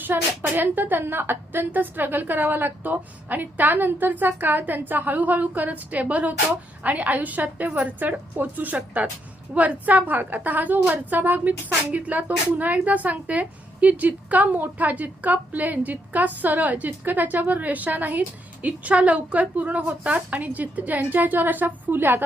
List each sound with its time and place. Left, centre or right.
0.0 s a woman's voice: right